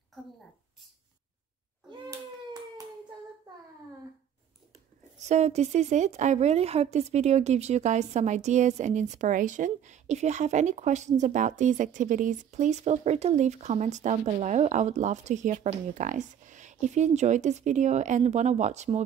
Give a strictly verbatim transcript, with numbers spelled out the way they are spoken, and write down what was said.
겁나. 예, 찾았다. So this is it. I really hope this video gives you guys some ideas and inspiration. If you have any questions about these activities, please feel free to leave comments down below. I would love to hear from you guys. If you enjoyed this video and wanna watch more